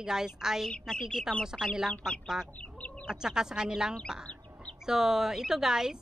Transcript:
Guys, ay nakikita mo sa kanilang pakpak at saka sa kanilang paa. So, ito guys.